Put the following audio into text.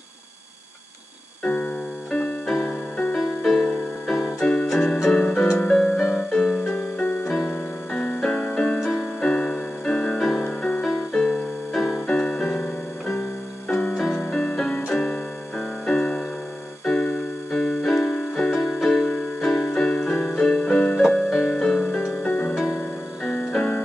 (no speech)